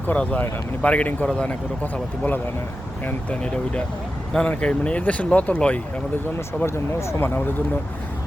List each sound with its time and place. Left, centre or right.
0.1 s speech: left
3.4 s speech: centre
6.6 s speech: left
7.2 s speech: left